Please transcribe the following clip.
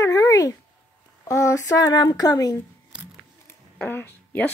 Hurry. Son, I'm coming. Yes.